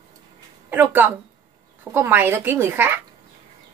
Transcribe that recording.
Đâu cần. Không có mày tao kiếm người khác.